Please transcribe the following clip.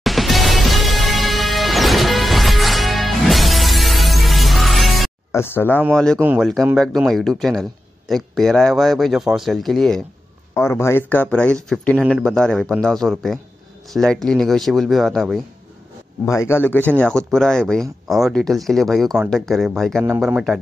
अस्सलाम वालेकुम, welcome back to my YouTube channel. एक पेयर आया हुआ है भाई जो फॉर सेल के लिए है और भाई इसका प्राइस 1500 बता रहे भाई, 1500 रुपये। स्लाइटली निगोशिएबल भी आता है भाई। भाई का लोकेशन याकुतपुरा है भाई, और डिटेल्स के लिए भाई को कांटेक्ट करें। भाई का नंबर मैं।